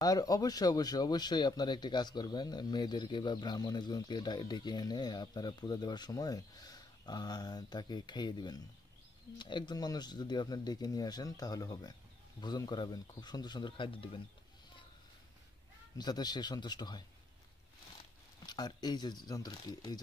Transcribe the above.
আর অবশ্যই অবশ্যই অবশ্যই আপনারা একটি কাজ করবেন, মেয়েদেরকে বা ব্রাহ্মণ একজনকে ডেকে এনে আপনারা পূজা দেওয়ার সময় তাকে খাইয়ে দিবেন। একজন মানুষ যদি আপনার ডেকে নিয়ে আসেন তাহলে হবে, ভোজন করাবেন, খুব সুন্দর সুন্দর খাদ্য দিবেন যাতে সে সন্তুষ্ট হয়। আর এই যে যন্ত্রটি, এই।